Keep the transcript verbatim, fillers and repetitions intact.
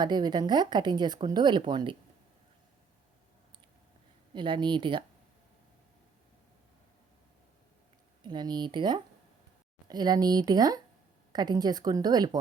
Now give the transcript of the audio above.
అదే విధంగా కటింగ్ చేసుకుంటూ వెళ్ళిపోండి. ఇలా నీట్గా ఇలా నీట్గా ఇలా నీట్గా కటింగ్ చేసుకుంటూ వెళ్ళిపోండి.